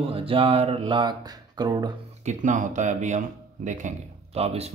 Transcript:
हजार, लाख, करोड़ कितना होता है अभी हम देखेंगे। तो आप इस